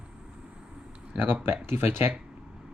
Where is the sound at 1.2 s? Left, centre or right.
Right.